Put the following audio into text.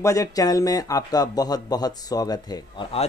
Budget channel में आपका बहुत बहुत स्वागत है। और आज।